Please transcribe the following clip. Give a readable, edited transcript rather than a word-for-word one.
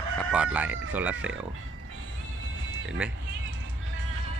สปอตไลท์โซลาร์เซลล์ เห็นไหม?